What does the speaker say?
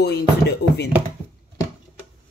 Go into the oven.